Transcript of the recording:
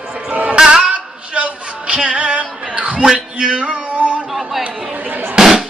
I just can't quit you.